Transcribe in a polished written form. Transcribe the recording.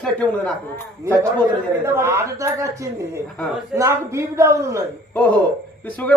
ఉన్నది నాకు, చచ్చిపోతున్నా. Heart attack వచ్చింది నాకు, బీపీ డౌన్ ఉన్నది. ఓహో, ఈ షుగర్.